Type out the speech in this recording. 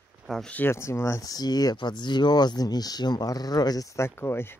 Вообще в темноте, под звездами еще морозец такой.